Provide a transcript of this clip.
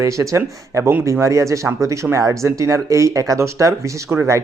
এসেছেন এবং ডিমারিয়া যে সাম্প্রতিক সময় আর্জেন্টিনার এই একাদশটার বিশেষ করে রাইট